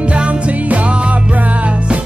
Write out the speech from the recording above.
Down to your breast.